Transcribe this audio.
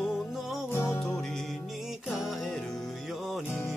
のを鳥に変えるように。